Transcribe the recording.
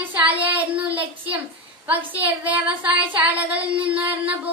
ശാലയായിരുന്നു ലക്ഷ്യം. പക്ഷേ വ്യവസായശാലകളിൽ നിന്നുയർന്ന